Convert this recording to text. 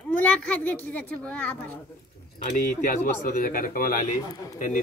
मुलाखत घेतली त्याच्यामुळे आभार. आणि ते आज वस्त्रदाच्या कार्यक्रमाला आले. त्यांनी.